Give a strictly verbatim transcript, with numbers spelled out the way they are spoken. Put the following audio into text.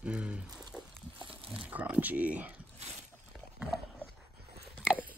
Mmm. Crunchy.